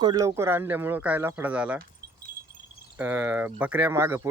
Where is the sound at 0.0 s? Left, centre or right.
Centre.